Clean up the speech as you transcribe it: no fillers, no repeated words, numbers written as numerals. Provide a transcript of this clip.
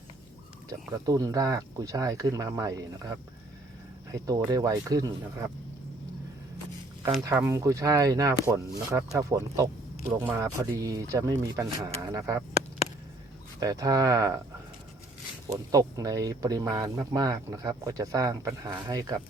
จะกระตุ้นรากกุยช่ายขึ้นมาใหม่นะครับ ให้โตได้ไวขึ้นนะครับ การทำกุยช่ายหน้าฝนนะครับ ถ้าฝนตกลงมาพอดีจะไม่มีปัญหานะครับ แต่ถ้า ฝนตกในปริมาณมากๆนะครับ ก็จะสร้างปัญหาให้กับ